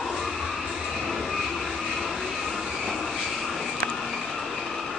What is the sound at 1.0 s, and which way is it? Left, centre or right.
Train, centre.